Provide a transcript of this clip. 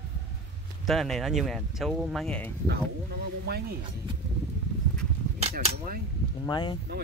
Tới này nó nhiêu ngàn? Sáu mấy ngàn? Đậu nó mới bốn mấy ngàn. Sao sáu mấy? Bốn mấy.